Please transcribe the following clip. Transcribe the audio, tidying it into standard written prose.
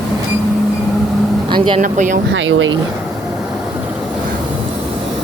Andyan na po yung highway.